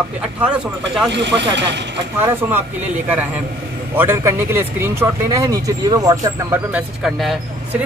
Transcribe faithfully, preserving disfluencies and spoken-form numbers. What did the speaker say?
आपके अट्ठारह सौ में, पचास भी ऊपर से हटाएं, अट्ठारह सौ में आपके लिए लेकर आए हैं। ऑर्डर करने के लिए स्क्रीनशॉट लेना है, नीचे दिए हुए व्हाट्सएप नंबर पर मैसेज करना है। सिर्फ।